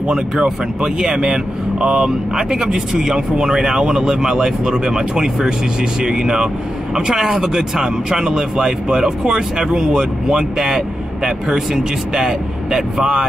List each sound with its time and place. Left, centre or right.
0.1 s speech: right